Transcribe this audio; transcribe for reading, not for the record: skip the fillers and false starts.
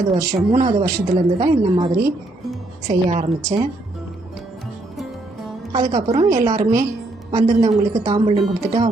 வருஷம் மூணாவது வருஷத்துலேருந்து தான் இந்த மாதிரி செய்ய ஆரம்பித்தேன். அதுக்கப்புறம் எல்லாருமே வந்திருந்தவங்களுக்கு தாம்பூலம் கொடுத்துட்டு.